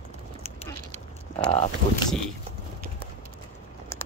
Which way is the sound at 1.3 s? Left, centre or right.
Centre.